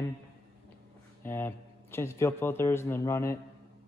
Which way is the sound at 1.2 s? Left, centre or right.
Centre.